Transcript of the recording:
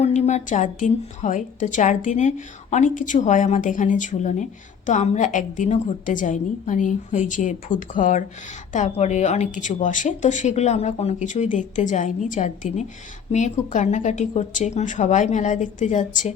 পূর্ণিমার 4 দিন হয়, তো 4 দিনে অনেক কিছু হয় আমাদের এখানে ঝুলনে। তো আমরা একদিনও ঘুরতে যাইনি, মানে ওই যে ভূতঘর, তারপরে অনেক কিছু বসে, তো সেগুলো আমরা কোনো কিছুই দেখতে যাইনি 4 দিনে। মেয়ে খুব কান্নাকাটি করছে, কারণ সবাই মেলা দেখতে যাচ্ছে।